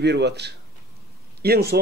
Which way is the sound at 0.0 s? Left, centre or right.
Right.